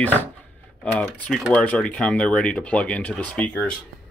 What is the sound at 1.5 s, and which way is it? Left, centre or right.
Speech, centre.